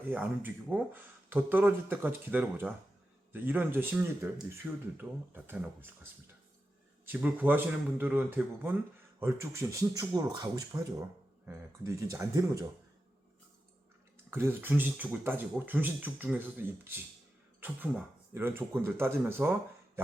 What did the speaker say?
안 움직이고 더 떨어질 때까지 기다려보자. 이런 이제 심리들, 이 수요들도 나타나고 있을 것 같습니다. 집을 구하시는 분들은 대부분 얼죽신 신축으로 가고 싶어 하죠. 예, 근데 이게 이제 안 되는 거죠. 그래서 준신축을 따지고 준신축 중에서도 입지, 초품화 이런 조건들 따지면서.